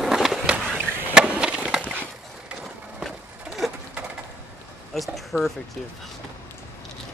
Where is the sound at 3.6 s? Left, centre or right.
Centre.